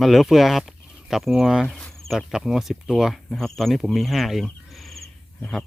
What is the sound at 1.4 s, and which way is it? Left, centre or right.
Speech, centre.